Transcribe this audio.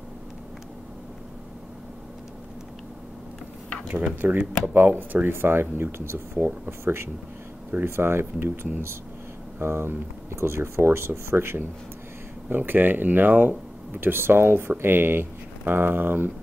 We're talking about 35 newtons of friction. 35 newtons equals your force of friction. Okay, and now to solve for A,